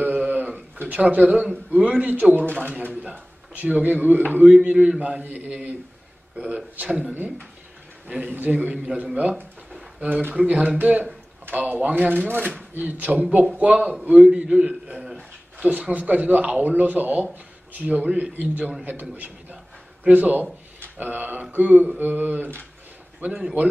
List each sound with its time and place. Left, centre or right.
0.0 s a sound: right
1.5 s a man's voice: right
2.9 s speech: right
4.5 s speech: right
5.2 s a man's voice: right
8.3 s speech: right
10.4 s a man's voice: right
11.9 s a man's voice: right; by 14.8 s centre
15.6 s a man's voice: right
18.3 s a man's voice: right
18.9 s a sound: right
21.0 s a man's voice: right
23.2 s speech: right